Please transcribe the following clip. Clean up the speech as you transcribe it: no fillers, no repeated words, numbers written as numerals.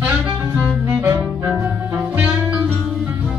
(no speech)